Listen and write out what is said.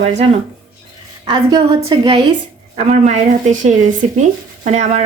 জানো। আজকেও হচ্ছে গাইস আমার মায়ের হাতে সেই রেসিপি, মানে আমার।